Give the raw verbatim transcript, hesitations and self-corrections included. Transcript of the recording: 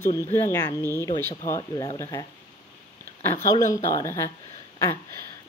จุนเพื่องานนี้โดยเฉพาะอยู่แล้วนะคะ อ่ะเข้าเรื่องต่อนะคะ อ่ะ